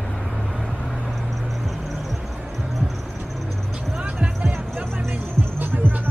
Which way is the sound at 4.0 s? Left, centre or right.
Centre.